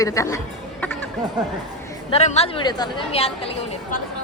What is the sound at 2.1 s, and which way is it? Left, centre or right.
A woman's voice, left.